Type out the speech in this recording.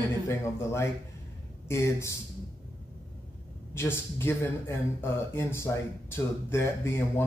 Anything of the like. It's just giving an insight to that being one.